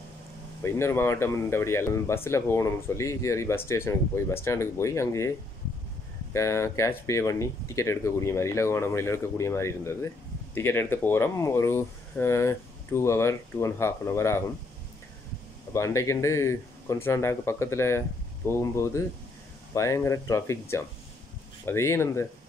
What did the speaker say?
இப்போ இன்னொரு மாவட்டம்ன்றபடியால் பஸ்ஸில் போகணும்னு சொல்லி சரி பஸ் ஸ்டேஷனுக்கு போய் பஸ் ஸ்டாண்டுக்கு போய் அங்கேயே கேஷ் பே பண்ணி டிக்கெட் எடுக்கக்கூடிய மாதிரி இலகுவான முறையில் எடுக்கக்கூடிய மாதிரி இருந்தது. டிக்கெட் எடுத்து போகிறோம். ஒரு 2 hour 2.5 hour ஆகும். அப்போ அன்றைக்கண்டு கொன்ஸ்டாண்டாக்கு பக்கத்தில் போகும்போது பயங்கர டிராஃபிக் ஜாம். அதே அந்த.